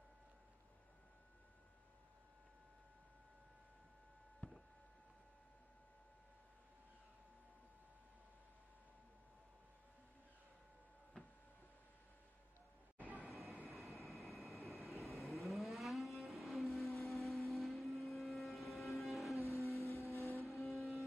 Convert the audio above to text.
(no speech)